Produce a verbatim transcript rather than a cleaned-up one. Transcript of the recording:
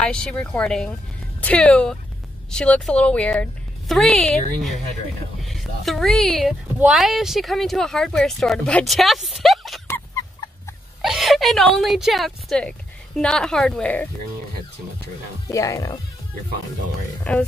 Why is she recording? Two, she looks a little weird. Three, You're in your head right now. Stop. Three, why is she coming to a hardware store to buy chapstick? And only chapstick, not hardware. You're in your head too much right now. Yeah, I know. You're fine, don't worry. I was